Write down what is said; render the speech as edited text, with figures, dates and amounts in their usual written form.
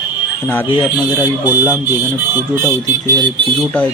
এখানে আগেই আপনাদের আমি বললাম যে এখানে পুজোটা ঐতিহ্যশালী পুজোটা।